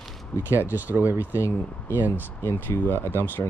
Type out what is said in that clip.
We can't just throw everything into a dumpster.